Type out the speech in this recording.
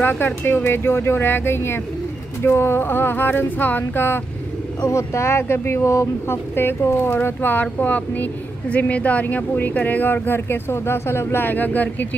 करते हुए जो जो रह गई हैं, जो हर इंसान का होता है कि भी वो हफ्ते को और इतवार को अपनी ज़िम्मेदारियां पूरी करेगा और घर के सौदा सलब लाएगा, घर की।